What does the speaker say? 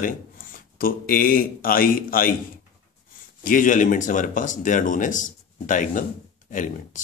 तो ए आई आई, ये जो एलिमेंट्स हैं हमारे पास, they are known as diagonal elements.